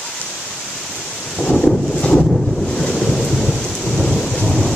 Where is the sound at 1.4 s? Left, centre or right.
Centre.